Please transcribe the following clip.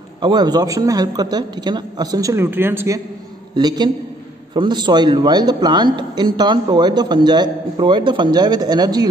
अब वो एब्जॉर्प्शन में हेल्प करता है, ठीक है ना, असेंशियल न्यूट्रिएंट्स के, लेकिन from the soil, while the plant in turn provide the fungi with energy.